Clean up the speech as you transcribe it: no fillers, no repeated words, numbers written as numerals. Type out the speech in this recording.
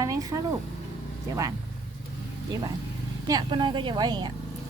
ไหมคะลูก เจ๊หวาน เจ๊หวาน เนี่ยป้าน้อยก็จะไว้อย่างเงี้ย